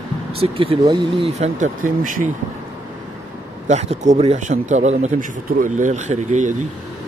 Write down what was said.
سكة الوايلي، فانت بتمشي تحت الكوبري عشان بدل ما تمشي في الطرق اللي هي الخارجية دي.